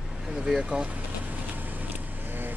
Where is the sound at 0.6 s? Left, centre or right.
Right.